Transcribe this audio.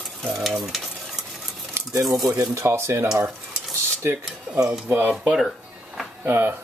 Then we'll go ahead and toss in our stick of butter.